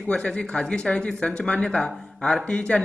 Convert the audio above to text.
वर्षाची खाजगी शाळेची संच मान्यता RTEच्या.